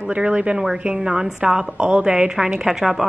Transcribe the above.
Literally been working nonstop all day trying to catch up on